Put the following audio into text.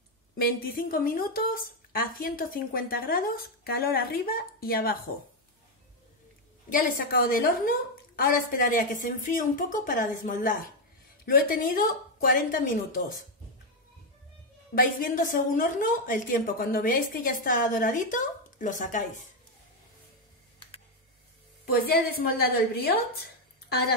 25 minutos a 150 grados, calor arriba y abajo. Ya le he sacado del horno, ahora esperaré a que se enfríe un poco para desmoldar. Lo he tenido 40 minutos. Vais viendo según horno el tiempo. Cuando veáis que ya está doradito, lo sacáis. Pues ya he desmoldado el brioche. Ahora